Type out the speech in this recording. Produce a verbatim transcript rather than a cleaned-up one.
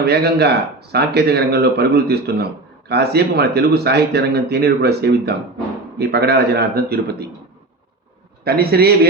వేగంగా సాంకేతిక రంగంలో పరుగులు తీస్తున్నాం. కాసేపు మన తెలుగు సాహిత్య రంగం తేనీరు కూడా సేవిద్దాం. ఈ పగడాల జనార్దన్, తిరుపతి. తనిసిరే.